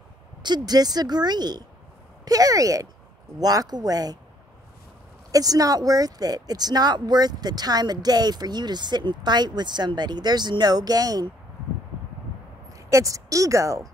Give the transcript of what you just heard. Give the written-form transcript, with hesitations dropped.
to disagree. Period. Walk away. It's not worth it. It's not worth the time of day for you to sit and fight with somebody. There's no gain. It's ego.